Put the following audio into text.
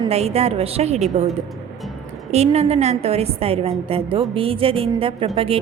ಒಂದು 5-6 ವರ್ಷ ಹಿಡಿಬಹುದು. ಇನ್ನೊಂದು ನಾನು ತೋರಿಸ್ತಾ ಇರುವಂಥದ್ದು ಬೀಜದಿಂದ ಪ್ರೊಪಗೇಟ್.